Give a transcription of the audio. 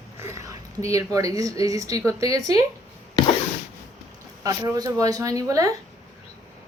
বিয়ের পর রেজিস্ট্রি করতে গেছি, 18 বছর বয়স হয়নি বলে।